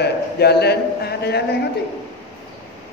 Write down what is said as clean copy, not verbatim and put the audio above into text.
Jale, ado jale ngerti.